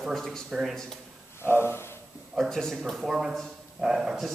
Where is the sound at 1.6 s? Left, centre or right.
Left.